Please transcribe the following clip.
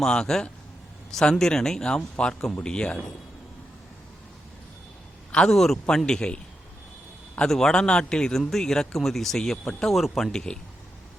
சந்திரனை நாம் பார்க்க முடியாது. அது ஒரு பண்டிகை. அது வடநாட்டில் இருந்து இறக்குமதி செய்யப்பட்ட ஒரு பண்டிகை.